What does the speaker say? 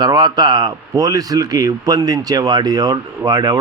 తర్వాత పోలీసులకి ఉప్పందించే వాడెవడో.